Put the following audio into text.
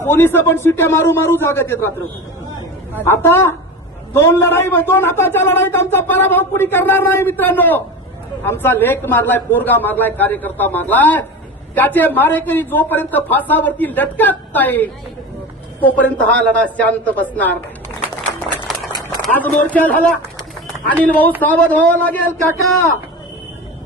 Police पण शिट्या मारू मारू जागत येत रात्र. आता दोन लढाई, दोन हाताच्या लढाईत आमचा पराभव कुणी करणार नाही मित्रांनो. आमचा लेक मारलाय, पोरगा मारलाय, कार्यकर्ता मारलाय. त्याचे मारेकरी जोपर्यंत फासावरती लटकत नाही तोपर्यंत हा लढा शांत बसणार नाही. आज मोर्चा झाला. अनिल भाऊ, सावध व्हावं लागेल काका.